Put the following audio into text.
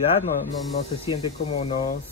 No se siente como unos